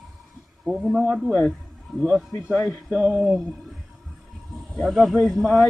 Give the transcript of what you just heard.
O povo não adoece. Os hospitais estão cada vez mais.